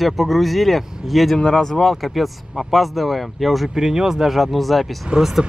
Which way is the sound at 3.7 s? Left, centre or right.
Right.